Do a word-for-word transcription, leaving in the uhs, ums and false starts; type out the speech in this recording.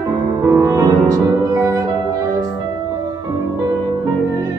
(no speech)